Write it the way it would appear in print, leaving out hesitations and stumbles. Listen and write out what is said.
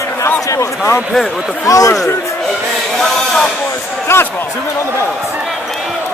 Tom Pitt with a few words. Dodgeball. Zoom in on the balls.